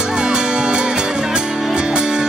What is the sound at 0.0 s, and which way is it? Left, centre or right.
Music, centre.